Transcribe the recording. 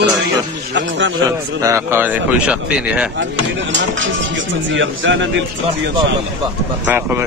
Qa iḥuca ttini, ha.